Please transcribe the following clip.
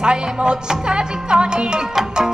さえも近々に。